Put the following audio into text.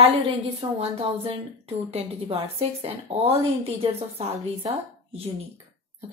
Value ranges from 1000 to 10 to the power 6, and all the integers of salaries are unique.